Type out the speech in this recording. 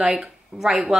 Like, right well.